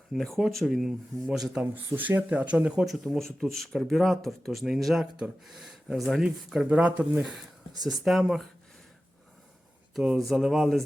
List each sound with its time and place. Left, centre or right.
0.2 s speech: centre
1.7 s speech: right
2.8 s speech: centre
6.7 s speech: centre
7.2 s speech: centre
10.2 s speech: centre